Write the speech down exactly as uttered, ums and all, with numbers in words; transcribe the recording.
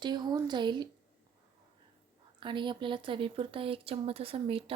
ते होऊन जाईल. आणि आपल्याला चवीपुरता एक चम्मच असं मीठ.